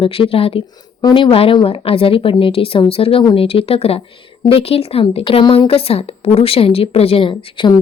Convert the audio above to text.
सुरक्षित राहते आणि वारंवार आजारी पडण्याची, संसर्ग होण्याची तक्रार देखील थांबते. क्रमांक 7, पुरुषांची प्रजनन क्षमता.